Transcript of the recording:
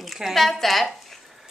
Okay. About that.